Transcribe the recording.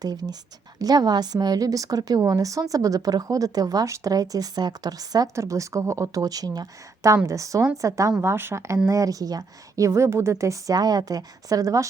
Активність. Для вас, мої любі скорпіони, сонце буде переходити в ваш третій сектор, сектор близького оточення. Там, де сонце, там ваша енергія. І ви будете сяяти серед ваших.